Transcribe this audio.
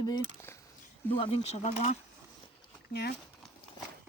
Żeby była większa waga. Nie?